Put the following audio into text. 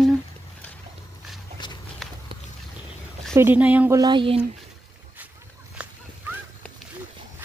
Pwede na yung gulayin.